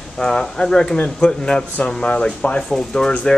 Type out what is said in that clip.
I'd recommend putting up some like bifold doors there.